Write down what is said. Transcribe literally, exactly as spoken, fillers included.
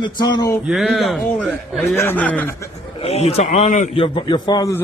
The tunnel. Yeah. He got all of that. Oh yeah, man. You to honor your your father's.